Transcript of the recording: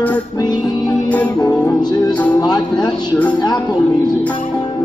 Me and roses like that shirt, Apple Music.